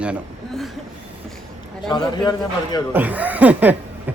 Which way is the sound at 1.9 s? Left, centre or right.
Centre.